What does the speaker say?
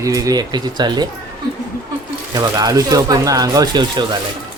वेगळी एकट्याची चालली. हे बघा, आलू शेव पूर्ण अंगावर शेव शेव झालाय.